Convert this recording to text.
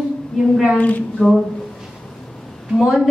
Yung Grand Gold. Monde.